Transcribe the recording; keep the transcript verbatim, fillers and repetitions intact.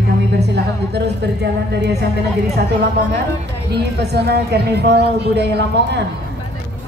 Kami persilakan untuk terus berjalan dari S M P Negeri satu Lamongan di Pesona Karnival Budaya Lamongan.